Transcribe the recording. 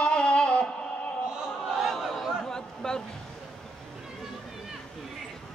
আকবার।